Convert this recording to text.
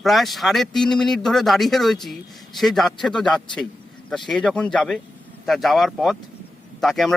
প্রায় 3.5 মিনিট ধরে দাঁড়িয়ে রয়েছি, সে যাচ্ছে তো যাচ্ছেই। তা সে যখন যাবে, তা যাওয়ার পথ তাকে আমরা।